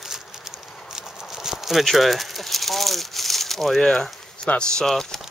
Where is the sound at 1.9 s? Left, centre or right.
Centre.